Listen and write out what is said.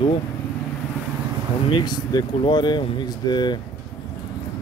Un mix de culoare, un mix de